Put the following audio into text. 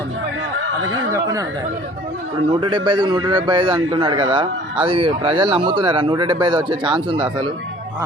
అందుకని ఇది ఒక్కనే ఉంటాయి. ఇప్పుడు 175 175 అంటున్నాడు కదా, అది ప్రజలు నమ్ముతున్నారా? 175 వచ్చే ఛాన్స్ ఉందా అసలు?